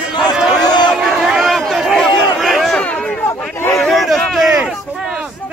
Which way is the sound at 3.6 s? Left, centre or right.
Left.